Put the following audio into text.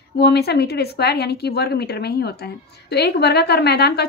वो हमेशा metre square यानी कि वर्ग मीटर में ही होता है। तो एक वर्गाकार मैदान का